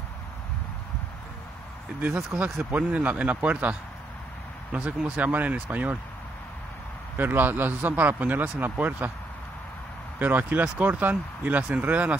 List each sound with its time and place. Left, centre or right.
2.0 s speech: right
4.7 s speech: centre
7.2 s speech: right
10.1 s speech: right